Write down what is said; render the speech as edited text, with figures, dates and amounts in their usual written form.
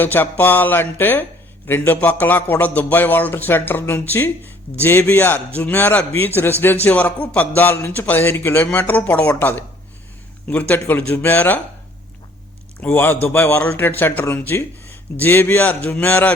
చెప్పాలంటే రెండు పక్కల కూడా Dubai world centre నుంచి JBR Jumeirah beach residency వరకు 14 నుంచి 15 కిలోమీటర్లు పొడవుంటుంది. గుర్తెట్టుకోండి, Jumeirah Dubai world trade centre నుంచి జేబీఆర్ జుమేరా